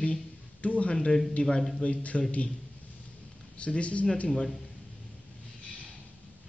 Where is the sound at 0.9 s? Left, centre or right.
Centre.